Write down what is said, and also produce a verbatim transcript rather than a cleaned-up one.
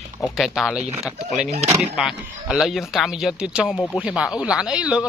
OK តើឥឡូវយើងកាត់ទុកកន្លែងនេះមួយទៀតបាទឥឡូវយើងកម្មយកទៀតចុះបងប្អូនគ្នាបាទអូឡានអីលើក។